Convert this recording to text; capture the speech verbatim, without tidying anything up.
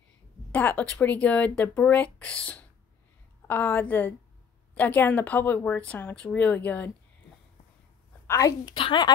That looks pretty good. The bricks, uh, the, again, the public works sign looks really good. I kind